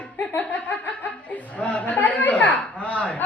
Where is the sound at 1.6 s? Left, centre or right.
Left.